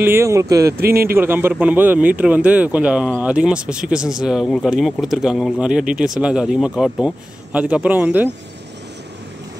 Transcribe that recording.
உங்களுக்கு 390 கூட கம்பேர் பண்ணும்போது மீட்ரு வந்து கொஞ்சம் அதிகமாக ஸ்பெசிஃபிகேஷன்ஸ் உங்களுக்கு அதிகமாக கொடுத்துருக்காங்க. உங்களுக்கு நிறைய டீட்டெயில்ஸ் எல்லாம் இது அதிகமாக காட்டும். அதுக்கப்புறம் வந்து.